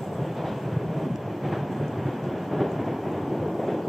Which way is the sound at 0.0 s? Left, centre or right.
Centre.